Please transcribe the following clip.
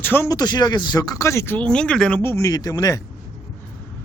처음부터 시작해서 저 끝까지 쭉 연결되는 부분이기 때문에.